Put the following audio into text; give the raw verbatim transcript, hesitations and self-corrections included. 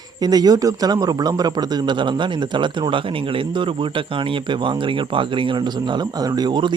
இந்த யூடியூப் தளம் ஒரு விளம்பரப்படுத்துகின்ற தளம் தான். இந்த தளத்தினூடாக நீங்கள் எந்த ஒரு வீட்டை காணியை போய் வாங்குறீங்க, பார்க்குறீங்க என்று சொன்னாலும் அதனுடைய உறுதி.